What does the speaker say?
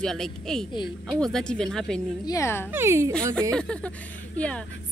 You're like, "Hey, Hey. How was that even happening?" Yeah. Hey, okay. Yeah.